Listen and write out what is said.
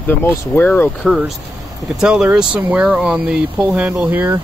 The most wear occurs. You can tell there is some wear on the pull handle here.